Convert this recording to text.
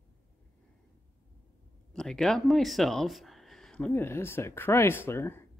I got myself, look at this, a Chrysler.